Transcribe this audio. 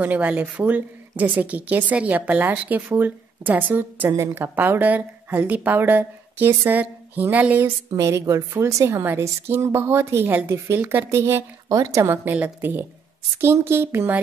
होने वाले फूल जैसे कि केसर या पलाश के फूल, जासूद, चंदन का पाउडर, हल्दी पाउडर, केसर, हीना लीव्स, मैरीगोल्ड फूल से हमारी स्किन बहुत ही हेल्दी फील करती है और चमकने लगती है। स्किन की बीमारी।